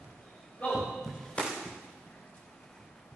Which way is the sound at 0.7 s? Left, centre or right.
Centre.